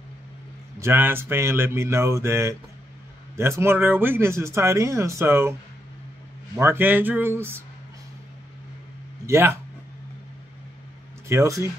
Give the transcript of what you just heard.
Giants fan let me know that that's one of their weaknesses, tight end. So, Mark Andrews, yeah. Kelce.